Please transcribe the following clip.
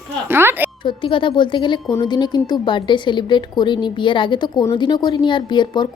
সত্যি কথা বলতে গেলে কোনোদিনও কিন্তু বার্থডে সেলিব্রেট করিনি, বিয়ের আগে তো কোনোদিনও করিনি, আর বিয়ের পর।